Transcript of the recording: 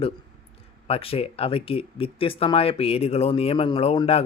പക്ഷേ അവയ്ക്ക് വ്യത്യസ്തമായ പേരുകളോ നിയമങ്ങളോ ഉണ്ടാകാം.